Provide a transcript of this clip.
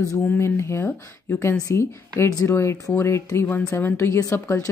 Zoom in here, you can see 8084 8317। तो ये सब कल्चर।